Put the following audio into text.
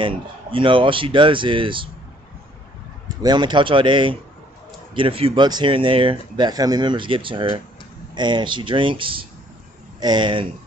And, you know, all she does is lay on the couch all day, get a few bucks here and there that family members give to her, and she drinks and